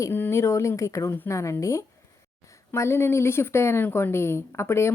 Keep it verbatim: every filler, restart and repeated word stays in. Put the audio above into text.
ఇన్ని రోజులు ఇంకా ఇక్కడ ఉంటున్నానండి. మళ్ళీ నేను ఇల్లు షిఫ్ట్ అయ్యాను అనుకోండి, అప్పుడు ఏం.